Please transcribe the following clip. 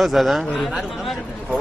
زدن؟